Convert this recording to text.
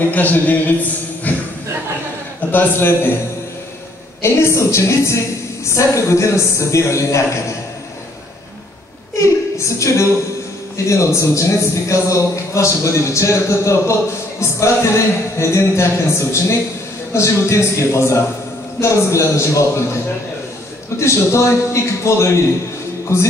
Кажа един виц. А той е следния. Едни съученици всяка година се събирали някъде. И се чудил един от съучениците, казал каква ще бъде вечерята. Този път изпратили един тяхен съученик на животинския пазар да разгледа животните. Отишъл той и какво да види? Кози.